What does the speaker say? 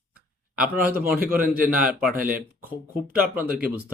আপনারা হয়তো মনে করেন যে না পাঠাইলে খুবটা আপনাদেরকে বুঝতে।